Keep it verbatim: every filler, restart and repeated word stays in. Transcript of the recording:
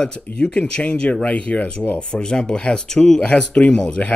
But you can change it right here as well. For example, it has two, it has three modes. It has